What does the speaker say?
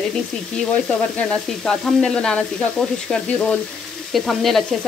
Editing सीखी, voice over करना सीखा, थंबनेल बनाना सीखा। कोशिश करती हूँ रोज़ कि थंबनेल अच्छे से।